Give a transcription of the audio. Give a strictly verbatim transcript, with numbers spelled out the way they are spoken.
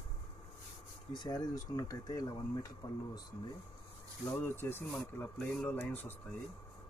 ఈ శారీ చూసుకున్నట్టయితే ఇలా వన్ మీటర్ పళ్ళు వస్తుంది. బ్లౌజ్ వచ్చేసి మనకి ఇలా ప్లెయిన్లో లైన్స్ వస్తాయి.